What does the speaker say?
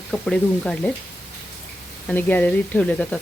कपडे धुवून काढलेत आणि गॅलरीत ठेवले जातात.